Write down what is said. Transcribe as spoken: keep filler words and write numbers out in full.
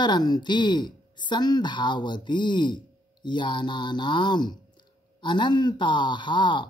तरन्ति संधावति यानानाम् अनन्ताः।